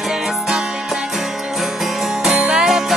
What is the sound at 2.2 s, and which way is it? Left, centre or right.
Music, centre.